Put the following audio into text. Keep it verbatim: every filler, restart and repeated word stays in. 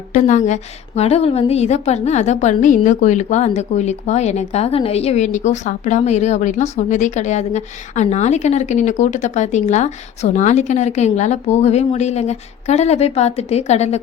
மட்டும்தாங்க. கடவுள் வந்து இதை பண்ணு, அதை பண்ணு, இந்த கோயிலுக்கு வா, அந்த கோயிலுக்கு வா, எனக்காக நிறைய வேண்டிக்கோ, சாப்பிடாம இரு அப்படின்லாம் சொன்னதே கிடையாதுங்க. நாழிக்கிணறுக்கு நின்ன கூட்டத்தை பார்த்தீங்களா? ஸோ நாழிக்கிணறுக்கு எங்களால் போகவே முடியலைங்க. கடலை போய் பார்த்துட்டு கடலில்.